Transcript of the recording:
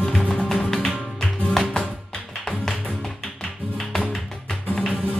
(no speech)